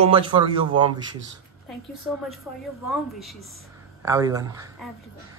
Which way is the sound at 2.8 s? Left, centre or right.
Centre.